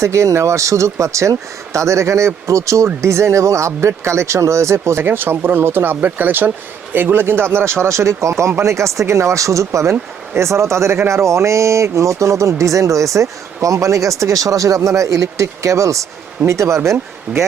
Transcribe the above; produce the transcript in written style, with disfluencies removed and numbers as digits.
থেকে নেওয়ার সুযোগ পাচ্ছেন। তাদের এখানে প্রচুর ডিজাইন এবং আপডেট কালেকশন রয়েছে। দেখেন, সম্পূর্ণ নতুন আপডেট কালেকশন, এগুলো কিন্তু আপনারা সরাসরি কোম্পানির কাছ থেকে নেওয়ার সুযোগ পাবেন। এছাড়াও তাদের এখানে আরও অনেক নতুন নতুন ডিজাইন রয়েছে। কোম্পানির কাছ থেকে সরাসরি আপনারা ইলেকট্রিক কেবলস নিতে পারবেন।